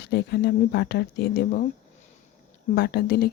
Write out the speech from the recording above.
এখানে আমি বাটার দিয়ে দেব। বাটার দিলে।